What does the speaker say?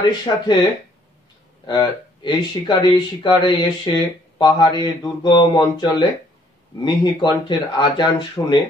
সাথে এই শিকারী শিকারে এসে পাহাড়ে দুর্গম অঞ্চলে মিহি কণ্ঠের আজান শুনে।